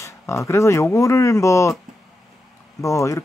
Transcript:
그래서 요거를 뭐 이렇게.